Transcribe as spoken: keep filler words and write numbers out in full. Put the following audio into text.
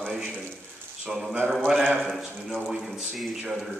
Salvation. So no matter what happens, we know we can see each other.